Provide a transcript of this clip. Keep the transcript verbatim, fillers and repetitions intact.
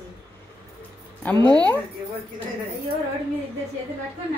అమ్ము. అయ్యో, రోడ్డు మీద ఇద్దరు చేతులు పట్టుకొని.